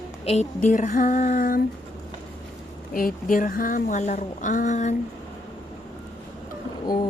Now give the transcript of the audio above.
8 dirham. 8 dirham, mga laruan. Oh.